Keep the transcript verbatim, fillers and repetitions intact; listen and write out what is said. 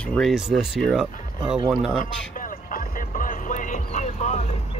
Raise this here up uh, one notch.